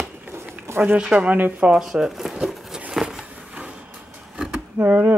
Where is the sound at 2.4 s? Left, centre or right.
Centre.